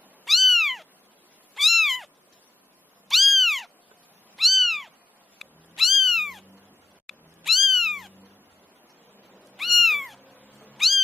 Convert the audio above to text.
(no speech)